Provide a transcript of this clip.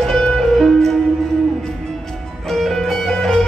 (no speech)